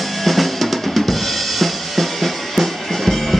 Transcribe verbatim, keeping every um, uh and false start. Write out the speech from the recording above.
(no speech)